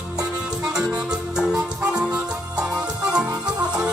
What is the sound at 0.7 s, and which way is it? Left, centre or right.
Music, centre.